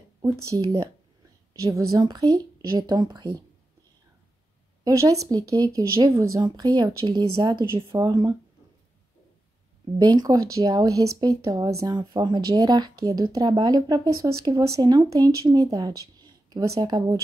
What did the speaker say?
Utile. Je vous en prie, je t'en prie. Eu já expliquei que je vous en prie é utilizado de forma bem cordial e respeitosa, uma forma de hierarquia do trabalho para pessoas que você não tem intimidade, que você acabou de